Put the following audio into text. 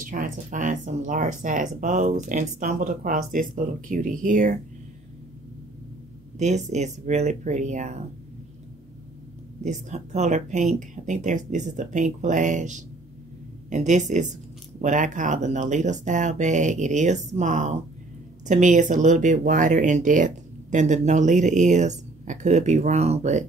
Trying to find some large size bows and stumbled across this little cutie here. This is really pretty, y'all. This color pink, I think this is the pink flash. And this is what I call the Nolita style bag. It is small. To me, it's a little bit wider in depth than the Nolita is. I could be wrong, but